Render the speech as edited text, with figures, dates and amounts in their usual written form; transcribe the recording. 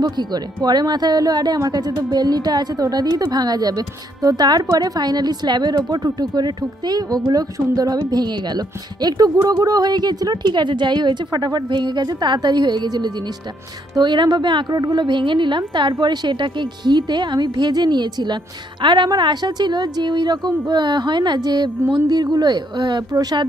কী করে? পরে মাথায় হলো, আরে আমার কাছে তো বেলনিটা আছে, তো ওটা দিয়েই তো ভাঙা যাবে। তো তারপরে ফাইনালি স্ল্যাবের ওপর টুকটুক করে ঠুকতেই ওগুলো সুন্দরভাবে ভেঙে গেল। একটু গুঁড়ো গুঁড়ো হয়ে গেছিলো, ঠিক আছে, যাই হয়েছে, ফটাফট ভেঙে গেছে, তাড়াতাড়ি হয়ে গেছিলো জিনিসটা। তো এরমভাবে আখরোটগুলো ভেঙে নিলাম। তারপরে সেটাকে ঘিতে আমি ভেজে নিয়েছিলাম। আর আমার আশা ছিল যে ওই রকম হয় না যে মন্দিরগুলোয় প্রসাদ।